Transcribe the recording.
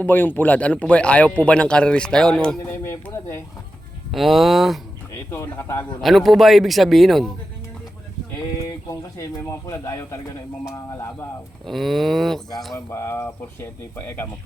Ba yung pulad? Ano po ba? Ayaw po ba ng karerista yun? No? Ayaw nila yung may pulad eh. Ah, Eh ito, nakatago na. Ano po ba ibig sabihin nun? Eh, kung kasi may mga pulad, ayaw talaga ng ibang mga ngalabaw. Ah, Pagka ba, porsyento pa, eh,